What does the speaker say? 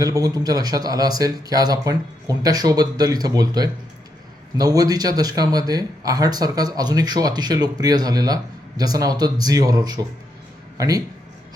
बघून तुमच्या लक्षात आलं असेल की आज आपण कोणत्या शोबद्दल इथं बोलतोय. 90च्या दशकामध्ये आहटसारखाच अजून एक शो अतिशय लोकप्रिय झालेला, ज्याचं नाव होतं Zee horror show. आणि